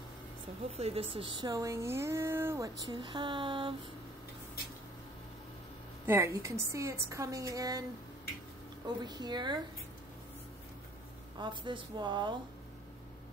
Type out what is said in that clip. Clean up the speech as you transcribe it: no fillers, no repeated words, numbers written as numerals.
So hopefully this is showing you what you have. There, you can see it's coming in over here off this wall.